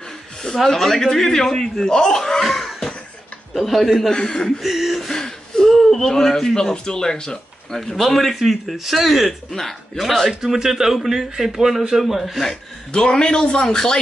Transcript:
Dat houdt in Gaan we lekker tweeten, dat ik jongen. Tweeten. Oh! Dat houdt in dat ik tweet. Oeh, wat moet ik tweeten? Spel op stil leggen zo. Even zo. Wat moet ik tweeten? Zeg het! Nou, jongens. Ik doe mijn Twitter open nu. Geen porno zomaar. Nee. Door middel van